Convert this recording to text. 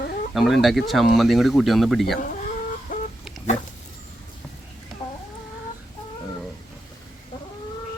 നമ്മളുണ്ടാക്കിയ ചമ്മന്തിയും കൂടി കൂട്ടി ഒന്ന് പിടിക്കാം. ഓക്കെ.